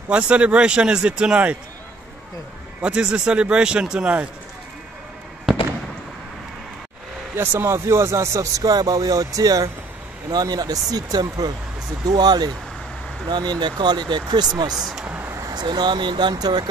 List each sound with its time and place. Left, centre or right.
0.1 s speech: centre
2.8 s speech: centre
7.6 s speech: right
13.3 s speech: right
14.7 s speech: centre
15.0 s a sound: right
15.5 s speech: right